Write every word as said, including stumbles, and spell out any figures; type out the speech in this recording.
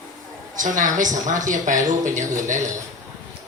ชาวนาไม่สามารถที่จะแปรรูปเป็นอย่างอื่นได้เหรอ?